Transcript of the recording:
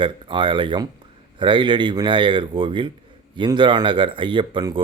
ஆலயம், ரயிலடி விநாயகர் கோவில், இந்திரா நகர் ஐயப்பன்.